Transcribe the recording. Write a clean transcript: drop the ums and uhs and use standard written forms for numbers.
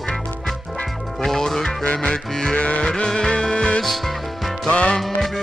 Porque me quieres tan.